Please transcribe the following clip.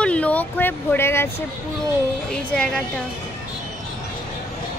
লোক হয়ে ভরে গেছে পুরো এই জায়গাটা।